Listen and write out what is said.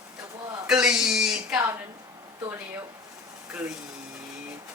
แต่ว่า กรีด เก้านั้นตัวเลี้ยว กรีด